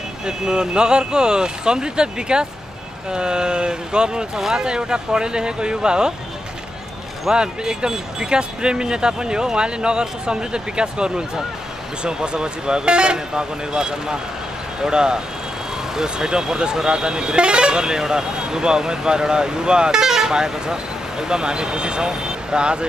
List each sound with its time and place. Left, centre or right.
0.2 s speech: right
7.3 s speech: right
19.9 s speech: centre